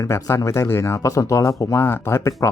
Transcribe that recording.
เป็นแบบสั้นไว้ได้เลยนะเพราะส่วนตัวแล้วผมว่าต่อให้เป็นเกราะ